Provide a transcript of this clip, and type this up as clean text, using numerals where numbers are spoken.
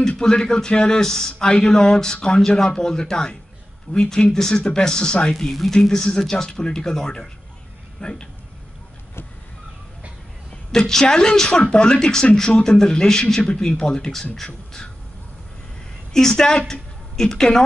Political theorists, ideologues conjure up all the time. We think this is the best society. We think this is a just political order, right? The challenge for politics and truth and the relationship between politics and truth is that it cannot